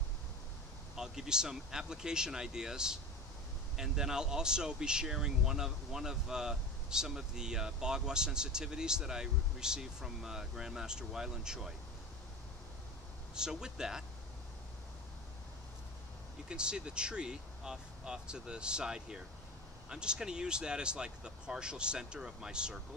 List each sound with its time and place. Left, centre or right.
0.9 s speech: centre
13.3 s speech: centre
16.4 s speech: centre